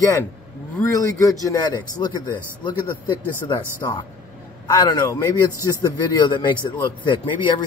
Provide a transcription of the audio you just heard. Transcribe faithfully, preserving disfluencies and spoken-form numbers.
Again, really good genetics. Look at this. Look at the thickness of that stalk. I don't know. Maybe it's just the video that makes it look thick. Maybe everything.